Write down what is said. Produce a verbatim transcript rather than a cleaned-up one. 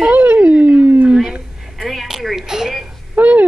And then he asked me to repeat it.